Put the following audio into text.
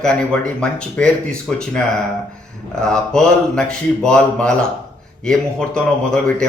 కానివ్వండి, మంచి పేరు తీసుకొచ్చిన పర్ల్ నక్షి బాల్ మాల ఏ ముహూర్తంలో మొదలుపెట్టాము.